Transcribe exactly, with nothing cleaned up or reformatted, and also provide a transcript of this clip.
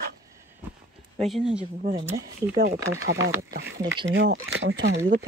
왜 짖는지 모르겠네. 리뷰하고 바로 가봐야겠다. 근데 중요, 엄청 위급해.